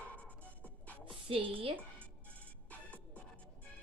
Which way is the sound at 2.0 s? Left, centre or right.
Left.